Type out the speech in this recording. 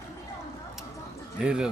Diri.